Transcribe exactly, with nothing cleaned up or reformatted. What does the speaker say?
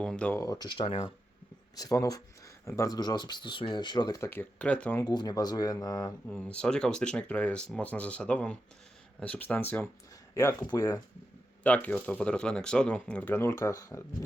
Do oczyszczania syfonów. Bardzo dużo osób stosuje środek taki jak kreton, głównie bazuje na mm, sodzie kaustycznej, która jest mocno zasadową substancją. Ja kupuję taki oto wodorotlenek sodu w granulkach.